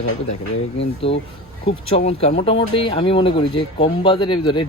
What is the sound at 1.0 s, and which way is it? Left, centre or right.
Speech, centre.